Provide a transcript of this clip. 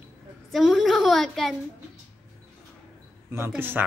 Semua makan. Nanti.